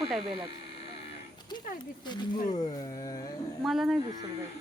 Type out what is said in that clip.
कुठे आहे बेलाचं? ठीक आहे, दिसतंय. मला नाही दिसत बाई.